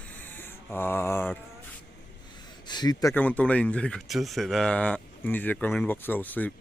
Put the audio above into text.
আর শীতটা কেমন তোমরা এনজয় করছো সেটা নিজের কমেন্ট বক্সে অবশ্যই।